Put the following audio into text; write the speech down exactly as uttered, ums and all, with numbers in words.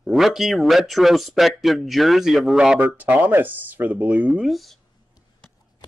Rookie retrospective jersey of Robert Thomas for the Blues.